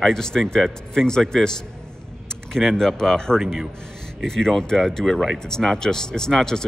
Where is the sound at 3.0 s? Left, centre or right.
Centre.